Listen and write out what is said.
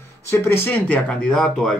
se presente a candidato al